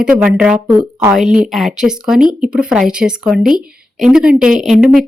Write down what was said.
అయితే 1 డ్రాప్ ఆయిల్ని యాడ్ చేసుకొని ఇప్పుడు ఫ్రై చేసుకోండి. ఎందుకంటే ఎండుమిర్చి.